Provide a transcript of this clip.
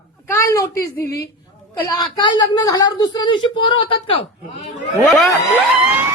काय नोटीस दिली? काय लग्न झाल्यावर दुसऱ्या दिवशी पोरं होतात का हो?